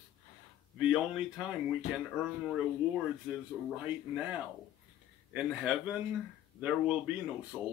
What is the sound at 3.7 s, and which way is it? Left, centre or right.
A man's voice, centre.